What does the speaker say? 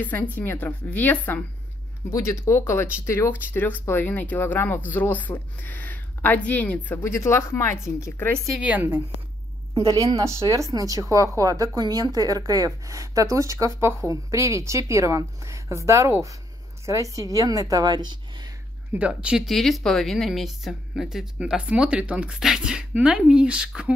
Сантиметров. Весом будет около 4-4,5 килограммов взрослый. Оденется, будет лохматенький, красивенный. Длинношерстный чихуахуа, документы РКФ, татушечка в паху. Привит, чипирован, здоров, красивенный товарищ. Да, 4,5 месяца. А смотрит он, кстати, на Мишку.